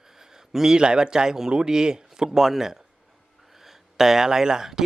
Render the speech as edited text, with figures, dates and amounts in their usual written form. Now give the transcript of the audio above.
มีหลายปัจจัยผมรู้ดีฟุตบอลเนี่ย แต่อะไรล่ะที่